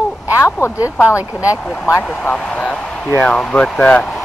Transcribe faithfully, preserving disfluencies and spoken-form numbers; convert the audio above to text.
Apple did finally connect with Microsoft stuff. Yeah, but uh,